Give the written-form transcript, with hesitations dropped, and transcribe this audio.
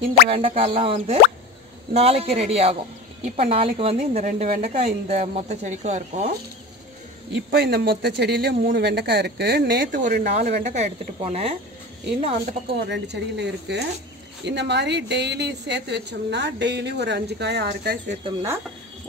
இந்த வெண்டைக்காயெல்லாம் வந்து நாளைக்கு ரெடி ஆகும். இப்போ நாளைக்கு வந்து இந்த 2 வெண்டைக்காய் இந்த மொத்த செடிக்கும் இருக்கும். இப்போ இந்த மொத்த செடியிலேயே 3 வெண்டைக்காய் இருக்குது. நேற்று ஒரு 4 வெண்டைக்காய் எடுத்துகிட்டு போனேன். இன்னும் அந்த பக்கம் ஒரு 2 செடியில் இருக்குது. இந்த மாதிரி டெய்லி சேர்த்து வச்சோம்னா, டெய்லி ஒரு 5 காய் 6 காய் சேர்த்தோம்னா.